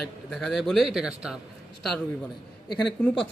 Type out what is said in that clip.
দেখা যায় বলে এটাকে স্টার রুবি বলে। এখানে কোনো পাথর।